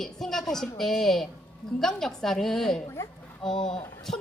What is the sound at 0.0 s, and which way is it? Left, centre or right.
A woman's voice, centre.